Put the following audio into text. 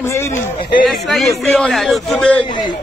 Haiti. That's why you We are here today.